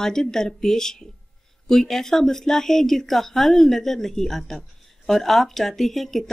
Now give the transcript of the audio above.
हाजत दरपेश है, कोई ऐसा मसला है जिसका हल नज़र नहीं आता और आप चाहते हैं कि।